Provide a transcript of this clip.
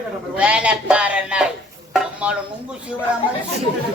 வேலைக்கார நாய் உம்மால நுங்கு சீவுற மாதிரி.